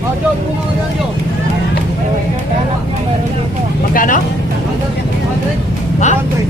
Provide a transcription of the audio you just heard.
Magkano? Ha?